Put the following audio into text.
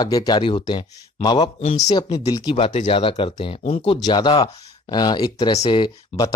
आज्ञाकारी होते हैं। माँ बाप उनसे अपनी दिल की बातें ज़्यादा करते हैं, उनको ज़्यादा एक तरह से बता।